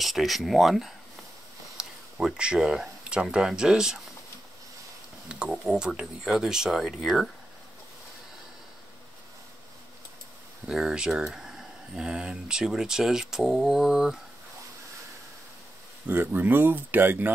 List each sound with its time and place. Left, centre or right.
0.0 s speech: centre
5.3 s speech: centre
10.7 s speech: centre
16.1 s speech: right